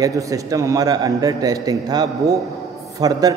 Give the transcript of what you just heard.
या जो सिस्टम हमारा अंडर टेस्टिंग था वो फर्दर।